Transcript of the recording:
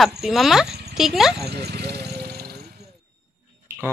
হাপ্পি মামা, ঠিক না?